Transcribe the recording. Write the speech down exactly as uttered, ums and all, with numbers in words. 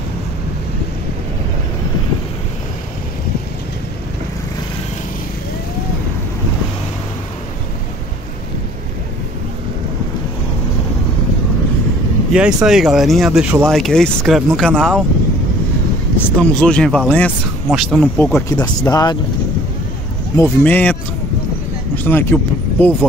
E é isso aí, galerinha. Deixa o like aí, se inscreve no canal. Estamos hoje em Valença, mostrando um pouco aqui da cidade, movimento, mostrando aqui o povo.